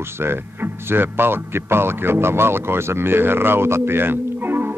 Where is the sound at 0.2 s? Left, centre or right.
Right.